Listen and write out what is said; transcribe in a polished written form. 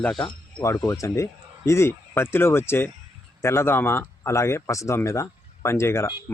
దాకా వాడుకోవచ్చండి. ఇది పత్తిలో వచ్చే తెల్లదోమ అలాగే పసదోమ మీద పనిచేయగల.